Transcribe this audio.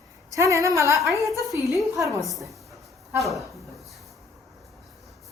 छान आहे ना मला, आणि याचं फिलिंग फार मस्त आहे. हा बघा.